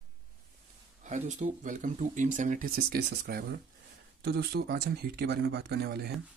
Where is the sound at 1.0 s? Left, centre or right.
Right.